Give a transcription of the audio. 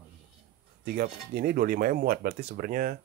Tiga ini 25 nya muat, berarti sebenarnya.